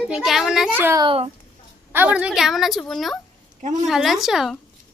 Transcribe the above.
তুমি কেমন আছো? আবার তুমি কেমন আছো বুনু? কেমন ভালো আছো?